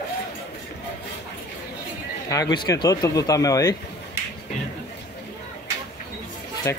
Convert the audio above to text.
A água esquentou, tanto botar mel aí? Até.